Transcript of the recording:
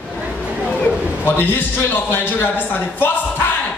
For the history of Nigeria, this is the first time.